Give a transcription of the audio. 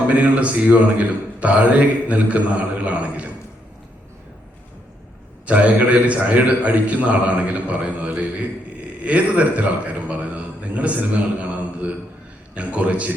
കമ്പനികളുടെ CEO ആണെങ്കിലും താഴെ നിൽക്കുന്ന ആളുകളാണെങ്കിലും ചായക്കടയിൽ ചായ അടിക്കുന്ന ആളാണെങ്കിലും പറയുന്നത്, അല്ലെങ്കിൽ ഏത് തരത്തിലെ ആൾക്കാരും പറയുന്നത്, നിങ്ങളുടെ സിനിമകൾ കാണുന്നത് ഞാൻ കുറേ.